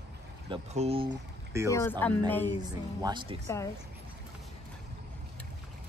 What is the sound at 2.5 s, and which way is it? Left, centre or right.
Speech, centre.